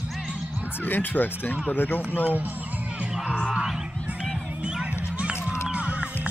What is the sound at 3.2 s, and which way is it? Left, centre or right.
Music, centre.